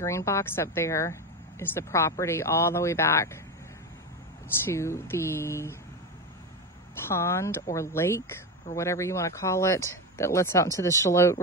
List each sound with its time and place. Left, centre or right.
0.0 s speech: centre
4.6 s speech: centre
7.1 s speech: centre